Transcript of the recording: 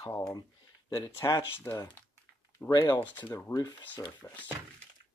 Column that attach the rails to the roof surface.